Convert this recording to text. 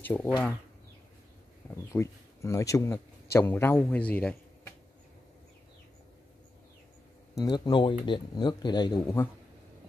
Chỗ vui, nói chung là trồng rau hay gì đấy. Nước nôi, điện nước thì đầy đủ ha.